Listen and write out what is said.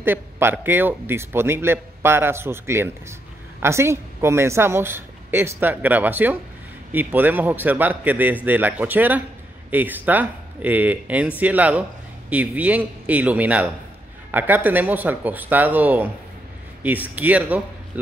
Parqueo disponible para sus clientes. Así comenzamos esta grabación y podemos observar que desde la cochera está encielado y bien iluminado. Acá tenemos al costado izquierdo.